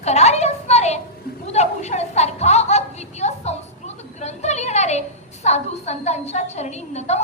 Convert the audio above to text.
करारी असणारे, बुधभूषण सारखा अद्वितीय संस्कृत ग्रंथ लिहिणारे, साधू संतांच्या चरणी.